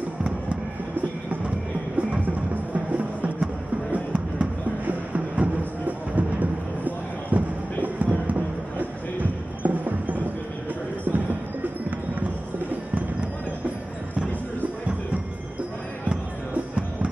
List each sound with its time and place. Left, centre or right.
2.0 s music: right